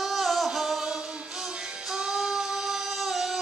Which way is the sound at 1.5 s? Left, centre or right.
Centre.